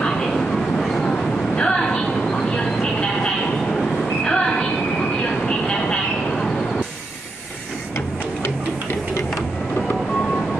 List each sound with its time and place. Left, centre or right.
0.3 s train: centre
1.6 s vehicle: centre
4.2 s train: centre
5.5 s vehicle: centre